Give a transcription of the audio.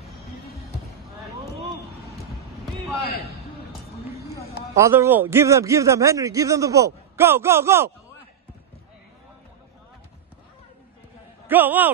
Other ball. Give them, give them, Henry, give them the ball. Go, go, go. Go out.